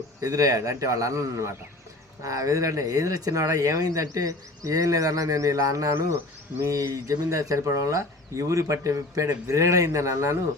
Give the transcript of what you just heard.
ఎదురయ్యాడు. అంటే వాళ్ళ అన్న అనమాట. ఎదురంటే ఎదురు చిన్నవాడా ఏమైందంటే, ఏం లేదన్నా నేను ఇలా అన్నాను, మీ జమీందారు చనిపోవడం వల్ల ఈ ఊరి పట్టే పేడ విరగడైందని అన్నాను.